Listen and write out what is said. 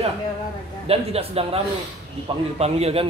Dan tidak sedang rame, dipanggil-panggil kan.